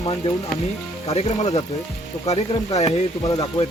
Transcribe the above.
मान देऊन आम्ही कार्यक्रमाला जातोय. तो कार्यक्रम काय आहे तुम्हाला दाखवायचा.